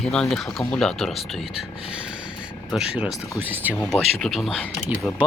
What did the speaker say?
Оригінальних акумулятора стоїть. Перший раз таку систему бачу. Тут вона і веба.